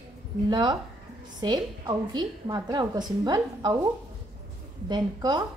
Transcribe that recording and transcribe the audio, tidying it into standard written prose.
ल सेम औ की मात्रा, औ का सिंबल औ, then क।